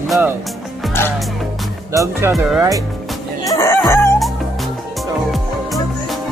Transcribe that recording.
Love. Alright. Love each other, right? Yeah. So.